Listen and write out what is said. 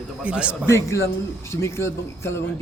Bilis pa. Biglang sumiklab ang ikalawang.